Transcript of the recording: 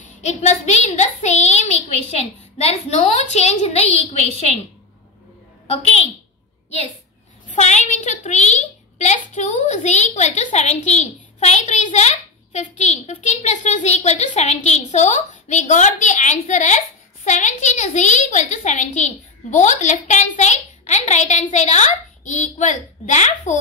It must be in the same equation. There is no change in the equation. Okay. Yes. 5 into 3 plus 2 is equal to 17. 5 3 is 15. 15 plus 2 is equal to 17. So, we got the answer as 17 is equal to 17. Both left hand side and right hand side are equal. Therefore,